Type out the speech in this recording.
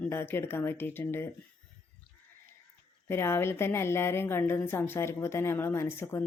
ഉണ്ടാക്കിയെടുക്കാൻ പറ്റിയിട്ടുണ്ട്. ഇപ്പോൾ രാവിലെ തന്നെ എല്ലാവരെയും കണ്ടൊന്ന് സംസാരിക്കുമ്പോൾ തന്നെ നമ്മളെ മനസ്സൊക്കെ ഒന്ന്.